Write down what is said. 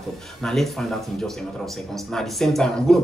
Now let's find out in just a matter of seconds. Now at the same time, I'm going to